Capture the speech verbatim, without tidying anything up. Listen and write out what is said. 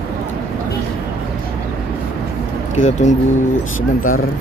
Kita tunggu sebentar.